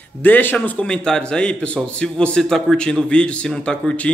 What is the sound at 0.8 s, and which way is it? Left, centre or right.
A man's voice, centre.